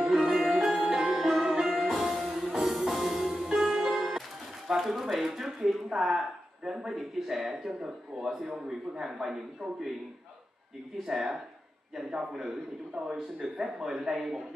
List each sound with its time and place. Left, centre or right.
0.0 s music: right
0.4 s music: centre
4.6 s speech: centre
11.1 s speech: centre